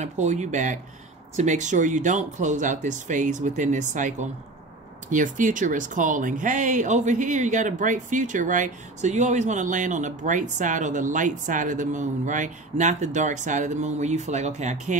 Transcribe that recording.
Pull you back to make sure you don't close out this phase within this cycle. Your future is calling. Hey, over here, you got a bright future, right? So you always want to land on the bright side or the light side of the moon, right? Not the dark side of the moon where you feel like, okay, I can't.